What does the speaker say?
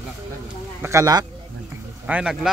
Naka-lock? Ay, nag-lock.